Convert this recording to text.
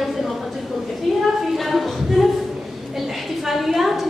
مثل ما قلت لكم كثيرة، فيها مختلف الاحتفاليات.